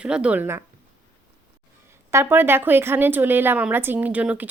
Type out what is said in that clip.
দোলনা। তারপরে দেখো এখানে চলে এলাম আমরা চিংড়ির জন্য কিছু।